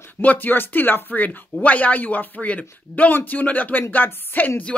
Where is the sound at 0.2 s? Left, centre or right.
Left.